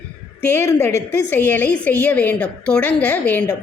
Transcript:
தேர்ந்தெடுத்து செயலை செய்ய வேண்டும், தொடங்க வேண்டும்.